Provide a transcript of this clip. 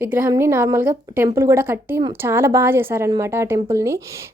విగ్రహంని నార్మల్గా టెంపుల్ కూడా కట్టి చాలా బాగా చేశారనమాట ఆ టెంపుల్ని.